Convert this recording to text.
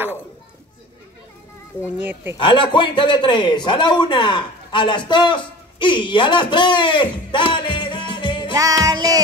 Puñete. A la cuenta de tres, a la una, a las dos y a las tres. Dale, dale, dale.